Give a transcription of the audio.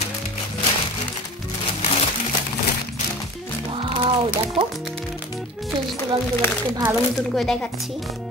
Wow, দেখো শুজগুলো আমি তোমাদেরকে ভালো মতন করে দেখাচ্ছি।